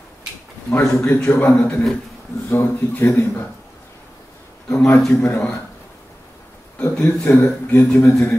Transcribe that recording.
ང་ཞོགས་ཀས་མཆོད་པ་འདྲ་དེ་འདྲ་བཟོ་ཅིག་བྱས་དེ་ཡིན་པ། ད་ང་གཅིག་པུ་རེད་བ། ད་དེའི་ཚེ་ལ་རྒན་འཆི་མེད་ཚེ་རིང་